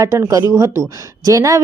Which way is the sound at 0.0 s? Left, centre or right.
Right.